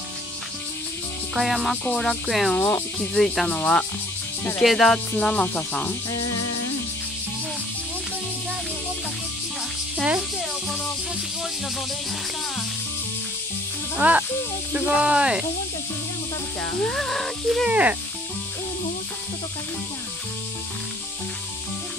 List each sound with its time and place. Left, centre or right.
1.3 s speech: centre
2.5 s speech: centre
14.0 s speech: right
16.8 s speech: centre
17.6 s speech: centre